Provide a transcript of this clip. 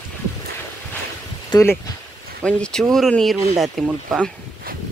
ತೂಲೆ ಒಂಜಿ ಚೂರು ನೀರು ಉಂಡಾತಿ ಮುಲ್ಪ.